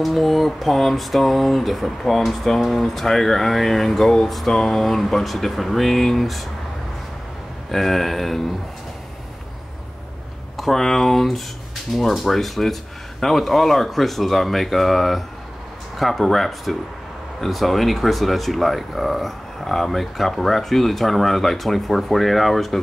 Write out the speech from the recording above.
More palm stone, different palm stones, tiger iron, gold stone, a bunch of different rings and crowns, more bracelets. Now with all our crystals, I make copper wraps too. And so any crystal that you like, I make copper wraps. Usually turnaround is like 24 to 48 hours because